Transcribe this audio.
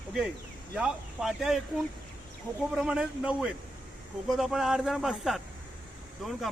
Okay, या पाट्या एकूण खो खो प्रमाणे 9 आहेत. खो खोत आपण 8 जण बसतात, दोन.